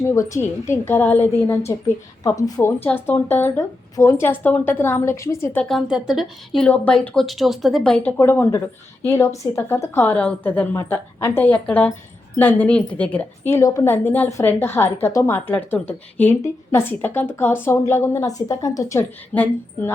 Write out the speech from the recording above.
వచ్చి ఏంటి ఇంకా రాలేదు ఈయనని చెప్పి పాపం ఫోన్ చేస్తూ ఉంటాడు. ఫోన్ చేస్తూ ఉంటుంది రామలక్ష్మి. సీతాకాంత్ ఎత్తడు. ఈలోపు బయటకు వచ్చి చూస్తుంది, బయట కూడా ఉండడు. ఈలోపు సీతాకాంత్ కారు అవుతుంది అనమాట. అంటే ఎక్కడ? నందిని ఇంటి దగ్గర. ఈలోపు నందిని వాళ్ళ ఫ్రెండ్ హారికతో మాట్లాడుతుంటుంది. ఏంటి నా సీతాకాంత్ కారు సౌండ్ లాగా ఉంది, నా సీతాకాంత్ వచ్చాడు.